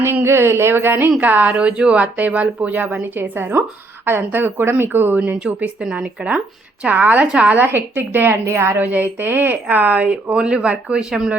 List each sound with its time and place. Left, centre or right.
0.1 s a woman's voice: right
5.8 s speech: centre
6.8 s speech: right
7.6 s a woman's voice: right; by 11.0 s centre